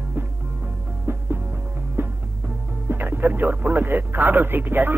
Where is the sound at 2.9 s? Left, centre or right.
Right.